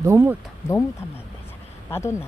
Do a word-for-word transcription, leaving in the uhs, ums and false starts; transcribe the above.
너무 너무 타면 안 돼. 자, 마돈나.